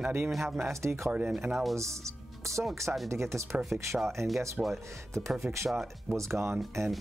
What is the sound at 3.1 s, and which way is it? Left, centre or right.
Speech, right.